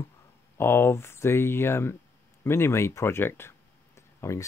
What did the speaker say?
of the MiniMe project. I mean, you can